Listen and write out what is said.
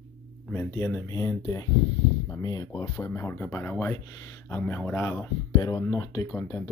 ¿Me entienden, mi gente? Para mí Ecuador fue mejor que Paraguay, han mejorado, pero no estoy contento.